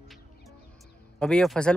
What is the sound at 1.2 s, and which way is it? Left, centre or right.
Speech, centre.